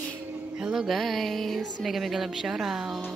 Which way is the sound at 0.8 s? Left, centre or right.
Centre.